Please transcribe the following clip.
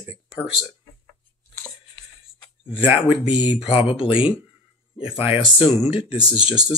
Person. That would be probably, if I assumed, this is just